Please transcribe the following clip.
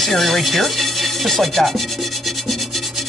Area right here, just like that.